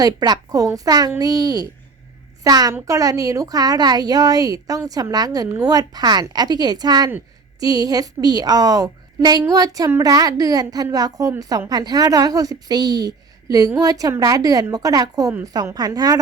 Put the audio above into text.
ยปรับโครงสร้างหนี้ 3. กรณีลูกค้ารายย่อยต้องชำระเงินงวดผ่านแอปพลิเคชัน GHB All ในงวดชำระเดือนธันวาคม 2564 หรืองวดชำระเดือนมกราคม